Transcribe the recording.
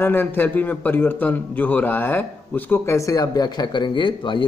Enthalpy में परिवर्तन जो हो रहा है उसको कैसे आप व्याख्या करेंगे, तो आइए।